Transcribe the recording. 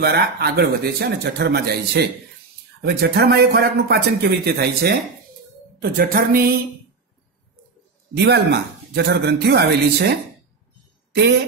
દ્વારા આગળ વધે છે અને જઠરમાં જાય છે. હવે જઠરમાં એ ખોરાકનું પાચન કેવી રીતે થાય છે? તો જઠરની દિવાલમાં જઠર ગ્રંથિઓ આવેલી છે. તે